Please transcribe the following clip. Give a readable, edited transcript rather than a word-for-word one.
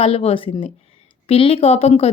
పోసింది. పిల్లి కోపం.